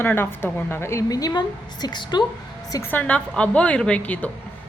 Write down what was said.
1.5 ತೊಗೊಂಡಾಗ ಇಲ್ಲಿ minimum 6 to 6.5 above ಇರಬೇಕಿದು.